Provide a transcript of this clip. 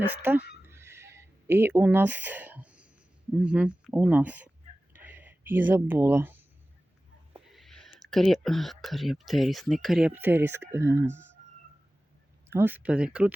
Листа. І у нас, угу, у нас. І забула. Каріоптеріс, не каріоптеріс. Господи, круто.